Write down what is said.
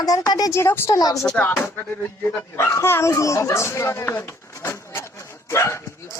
আধার কার্ডের জেরক্সটা লাগবে তো? আধার কার্ডের ইয়েটা দিয়ে। হ্যাঁ, আমি দিয়ে দিচ্ছি।